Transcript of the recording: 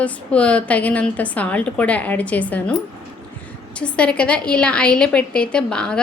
తగినంత సాల్ట్ కూడా యాడ్ చేశాను. చూస్తారు కదా, ఇలా ఐలో పెట్టి అయితే బాగా.